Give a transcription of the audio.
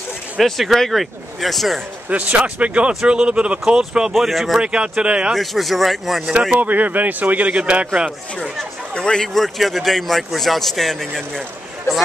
Mr. Gregory. Yes, sir. This chalk's been going through a little bit of a cold spell. Boy, did you break out today, huh? This was the right one. Step over here, Vinny, so we get a good background. Sure. The way he worked the other day, Mike, was outstanding, and a lot